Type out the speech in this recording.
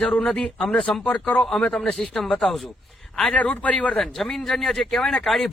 જરૂર નથી. અમને સંપર્ક કરો, અમે તમને સિસ્ટમ બતાવશું. આ જે રૂટ પરિવર્તન જમીનજન્ય જે કહેવાય ને કાળી.